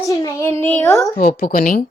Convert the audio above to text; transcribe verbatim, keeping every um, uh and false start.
ఒప్పుకుని.